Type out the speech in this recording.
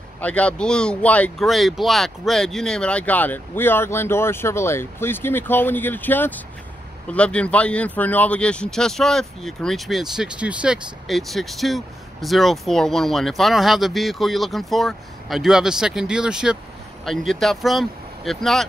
I got blue, white, gray, black, red, you name it, I got it. We are Glendora Chevrolet. Please give me a call when you get a chance. Would love to invite you in for a no obligation test drive. You can reach me at 626-862-0411. If I don't have the vehicle you're looking for, I do have a second dealership I can get that from. If not,